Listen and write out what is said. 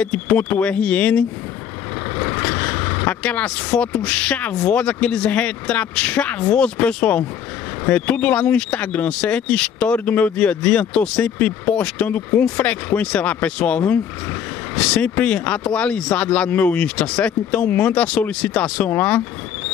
.rn. Aquelas fotos chavosas, aqueles retratos chavosos, pessoal. É tudo lá no Instagram, certo? História do meu dia a dia. Tô sempre postando com frequência lá, pessoal, viu? Sempre atualizado lá no meu Insta, certo? Então manda a solicitação lá.